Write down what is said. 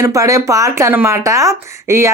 పడే పాటలు అనమాట. ఈ.